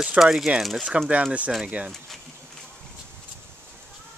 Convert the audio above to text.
Let's try it again. Let's come down this end again.